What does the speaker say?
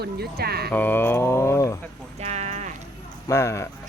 อยู่จ้า อ๋อ จ้า มา